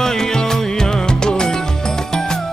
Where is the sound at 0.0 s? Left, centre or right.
Centre.